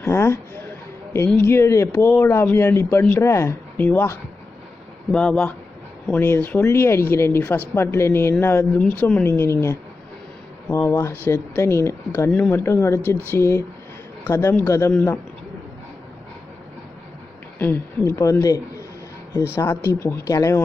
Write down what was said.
ஆ, எங்கேயே போடாமையா நீ பண்ணுற? நீ வா வா வா, உன்னை இதை சொல்லி அடிக்கிறேன்டி. ஃபஸ்ட் பார்ட்டில் நீ என்ன தும்சம் பண்ணீங்க நீங்கள். வா வா, செத்த நீ. கன்று மட்டும் கிடச்சிருச்சு, கதம் கதம் தான். இப்போ வந்து இது சாத்திப்போம். கிளம்பி.